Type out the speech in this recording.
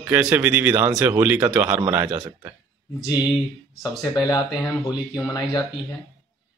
कैसे विधि विधान से होली का त्यौहार मनाया जा सकता है? जी, सबसे पहले आते हैं हम होली क्यों मनाई जाती है।